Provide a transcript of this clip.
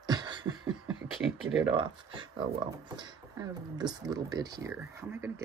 I can't get it off. Oh well, I have this little bit here. How am I going to get